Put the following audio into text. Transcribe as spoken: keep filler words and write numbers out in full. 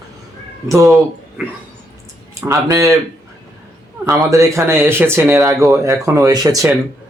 তো আপনি আমাদের এখানে এসেছেন এর আগেও, এখনও এসেছেন।